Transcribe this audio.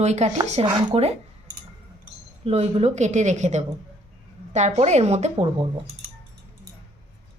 লই কাটি সেরকম করে লইগুলো কেটে রেখে দেব। তারপরে এর মধ্যে পুর ভরবো।